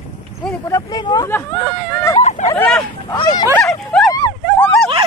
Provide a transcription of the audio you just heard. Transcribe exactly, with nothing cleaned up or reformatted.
Uy, pula plane oh. Wala. Wala. Ay! Ay!